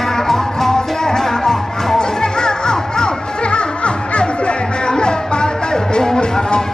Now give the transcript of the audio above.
អស់ខស្នេហាអស់អោ ស្នេហាអស់អោស្នេហាអស់អោ ស្នេហាលើកបើទៅទូអារម្មណ៍។